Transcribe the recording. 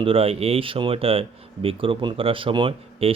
বন্ধুরা, এই সময়টায় বৃক্ষরোপণ করার সময় এই।